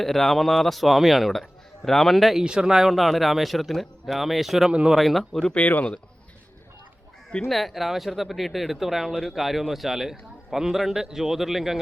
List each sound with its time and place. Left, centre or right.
0.0 s speech: centre
2.4 s speech: centre
5.5 s speech: left
7.4 s speech: centre